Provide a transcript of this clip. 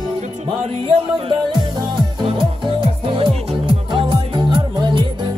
Мария Магдалена, талайдың арманы едің.